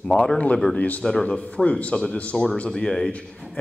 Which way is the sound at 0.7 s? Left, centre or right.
Left.